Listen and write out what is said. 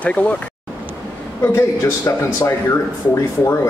Take a look. Okay, just stepped inside here at 4408.